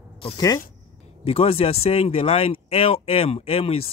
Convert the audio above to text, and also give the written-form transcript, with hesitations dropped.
Okay? Because they are saying the line LM, M is